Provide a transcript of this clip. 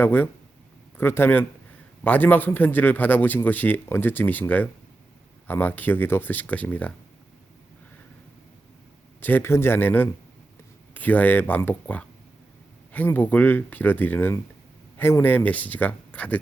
라고요? 그렇다면 마지막 손편지를 받아보신 것이 언제쯤이신가요? 아마 기억에도 없으실 것입니다. 제 편지 안에는 귀하의 만복과 행복을 빌어드리는 행운의 메시지가 가득.